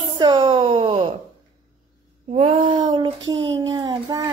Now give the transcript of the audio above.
Isso! Uau, Luquinha, vai.